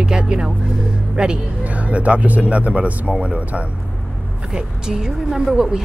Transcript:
Get, ready. The doctor said nothing but a small window of time. Okay, do you remember what we